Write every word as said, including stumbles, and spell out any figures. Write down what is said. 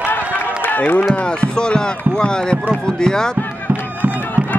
En una sola jugada de profundidad.